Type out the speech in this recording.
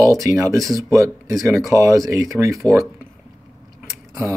Faulty. Now this is what is going to cause a 3/4.